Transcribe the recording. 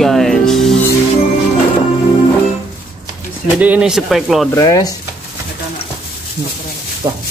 Guys. Jadi ini spek Lodres.